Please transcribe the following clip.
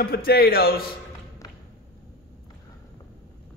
Potatoes.